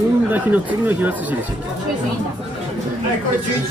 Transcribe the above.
産んだ日の次の日は寿司でしたっけ？